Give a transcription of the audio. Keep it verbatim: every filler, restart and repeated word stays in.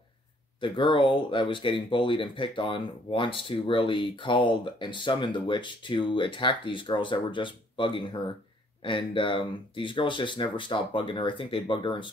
The girl that was getting bullied and picked on wants to really call and summon the witch to attack these girls that were just bugging her. And um, these girls just never stopped bugging her. I think they bugged her in